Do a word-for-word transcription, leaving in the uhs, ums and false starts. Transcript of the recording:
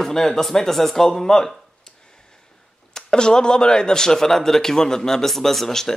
פון אור, דאס מיינט אז ער איז כלול במאור. אפשר לאמיר לאמיר רעדן אפשר אויף אן אנדערע כיוון, וועט מען אביסל בעסער פארשטיין.